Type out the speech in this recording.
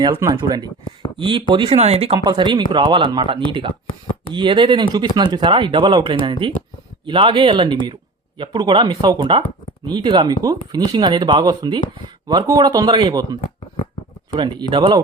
వెళ్తున్నాను చూడండి. ఈ పొజిషన్ అనేది కంపల్సరీ మీకు రావాలన్నమాట నీట్గా. ఈ ఏదైతే నేను చూపిస్తున్నాను చూసారా, ఈ డబల్ అవుట్లైన్ అనేది ఇలాగే వెళ్ళండి మీరు, ఎప్పుడు కూడా మిస్ అవ్వకుండా నీట్గా మీకు ఫినిషింగ్ అనేది బాగా వస్తుంది. వర్క్ కూడా తొందరగా అయిపోతుంది. చూడండి ఈ డబల్.